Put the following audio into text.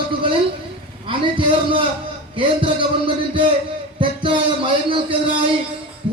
അണിചേർന്ന് കേന്ദ്ര ഗവൺമെന്റിന്റെ തെറ്റായ നയങ്ങൾക്കെതിരായി.